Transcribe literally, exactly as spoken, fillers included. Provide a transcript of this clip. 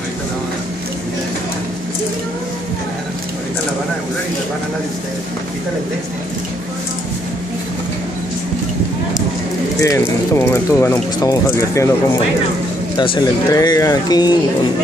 Ahorita la van a devolver y les van a la de ustedes. Quítale el de este. Bien, en estos momentos, bueno, pues estamos advirtiendo cómo se hace la entrega aquí con